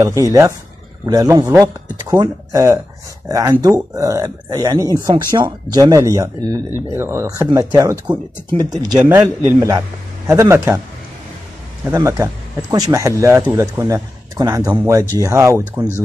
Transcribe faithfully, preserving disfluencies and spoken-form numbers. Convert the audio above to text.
الغلاف ولا l'enveloppe تكون آه عنده آه يعني une fonction جمالية، الخدمة تاعو تكون تمد الجمال للملعب. هذا ما كان، هذا ما كان، ما تكونش محلات ولا تكون تكون عندهم واجهه وتكون.